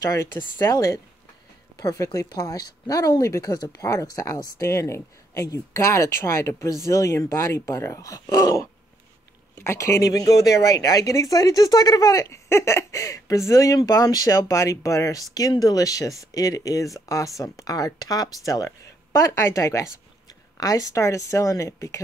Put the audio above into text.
Started to sell it, Perfectly Posh, not only because the products are outstanding, and you gotta try the Brazilian body butter. Oh, I can't even go there right now. I get excited just talking about it. Brazilian Bombshell Body Butter, Skindelicious. It is awesome. Our top seller. But I digress. I started selling it because